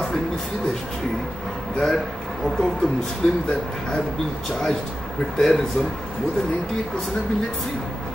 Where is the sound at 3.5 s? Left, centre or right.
Centre.